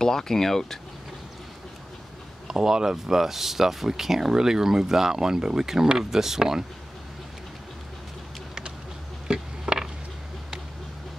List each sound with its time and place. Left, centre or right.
0.0 s speech: centre
2.4 s speech: centre
9.3 s a sound: centre